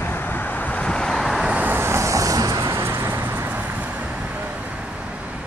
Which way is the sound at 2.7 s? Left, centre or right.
Right.